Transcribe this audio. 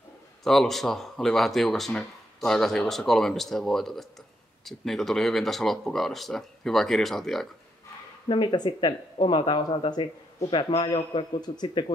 Alussa oli vähän tiukassa ne, tai aika tiukassa 3 pisteen voitot, että sitten niitä tuli hyvin tässä loppukaudessa ja hyvä kiri saatiin aikaan. No mitä sitten omalta osaltasi upeat maajoukkuekutsut sitten?